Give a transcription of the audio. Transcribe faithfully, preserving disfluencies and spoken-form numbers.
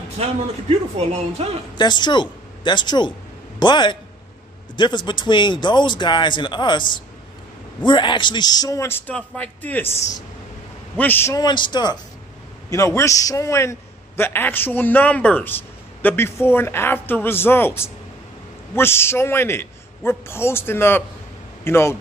Time on the computer for a long time. That's true. That's true. But the difference between those guys and us, we're actually showing stuff like this. We're showing stuff. You know, we're showing the actual numbers, the before and after results. We're showing it. We're posting up, you know,